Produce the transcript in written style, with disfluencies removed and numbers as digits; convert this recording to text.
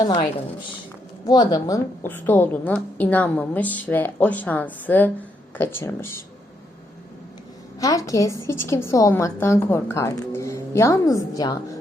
Ayrılmış. Bu adamın usta olduğuna inanmamış ve o şansı kaçırmış. Herkes hiç kimse olmaktan korkar. Yalnızca